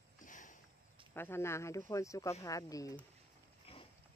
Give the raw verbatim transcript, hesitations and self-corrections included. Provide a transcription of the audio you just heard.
ปรารถนาให้ทุกคนสุขภาพดี